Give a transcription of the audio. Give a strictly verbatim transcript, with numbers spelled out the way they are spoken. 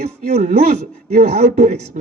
If you lose, you have to explain.